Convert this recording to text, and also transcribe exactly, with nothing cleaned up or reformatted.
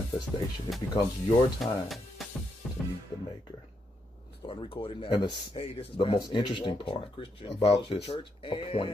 Manifestation. It becomes your time to meet the Maker. Starting recording now. And the, Hey, this is the most interesting part about this appointment.